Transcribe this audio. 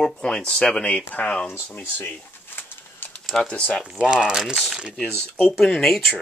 4.78 pounds. Let me see. Got this at Vons. It is Open Nature.